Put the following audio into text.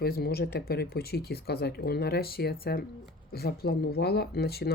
Ви зможете перепочити і сказати: "О, нарешті я це запланувала, починаю".